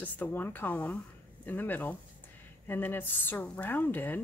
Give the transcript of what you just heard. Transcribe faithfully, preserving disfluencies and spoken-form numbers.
Just the one column in the middle, and then it's surrounded.